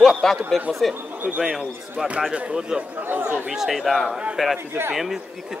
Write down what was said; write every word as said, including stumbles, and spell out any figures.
Boa tarde, tudo bem com você? Tudo bem, Rubens. Boa tarde a todos os ouvintes aí da Imperatriz F M e que